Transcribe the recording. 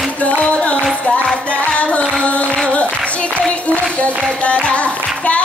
後の姿をしっかり浮かべたら。